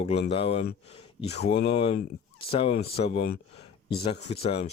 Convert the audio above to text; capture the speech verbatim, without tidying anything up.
Oglądałem i chłonąłem całym sobą i zachwycałem.